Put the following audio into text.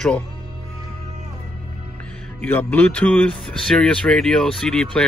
You got Bluetooth, Sirius radio, CD player.